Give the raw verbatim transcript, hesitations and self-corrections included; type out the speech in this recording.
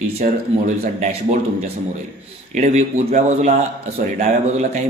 Teacher मॉड्यूलचा dashboard तुमच्यासमोर येईल. इकडे उजव्या बाजूला, सॉरी, डाव्या बाजूला काही.